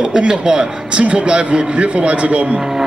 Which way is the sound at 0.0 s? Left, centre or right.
Right.